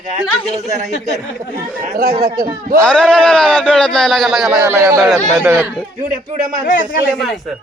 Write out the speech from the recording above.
आजचे दिवस जरा हे कर. राग राग कर. अरे अरे अरे, अरे, डोळ्यात नाही लागा लागा लागा लागा, डोळ्यात नाही, डोळ्यात नाही. पिवड्या पिवड्या माणसं, पिवड्या माणसं.